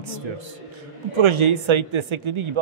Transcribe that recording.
İstiyoruz. Bu projeyi SAİK desteklediği gibi.